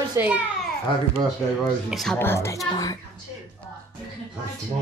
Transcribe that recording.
Rosie. Happy birthday, Rosie. It's her birthday tomorrow. That's tomorrow.